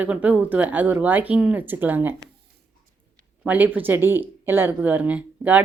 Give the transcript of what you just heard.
கொண்டு போய் ஊற்றுவேன். அது ஒரு வாக்கிங்னு வச்சுக்கலாங்க. மல்லிகைப்பூ செடி எல்லாம் இருக்குது பாருங்க.